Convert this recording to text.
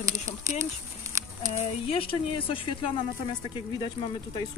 75. Jeszcze nie jest oświetlona, natomiast tak jak widać, mamy tutaj